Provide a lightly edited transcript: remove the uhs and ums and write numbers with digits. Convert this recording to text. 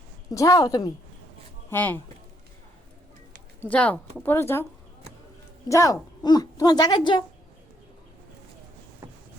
যাও তুমি, হ্যাঁ যাও, উপরে যাও, যাও। উমা, তোমার জায়গায় যাও।